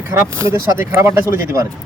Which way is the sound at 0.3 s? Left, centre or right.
Right.